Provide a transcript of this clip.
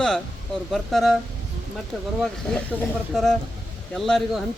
ಅವ್ರು ಬರ್ತಾರ, ಮತ್ತು ಬರುವಾಗ ಸ್ವೀಟ್ ತೊಗೊಂಬರ್ತಾರ, ಎಲ್ಲರಿಗೂ ಹಂಚ್.